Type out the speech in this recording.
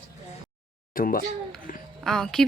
ತುಂಬ. ಕಿವಿ.